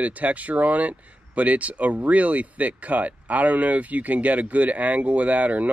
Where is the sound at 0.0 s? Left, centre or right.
Right.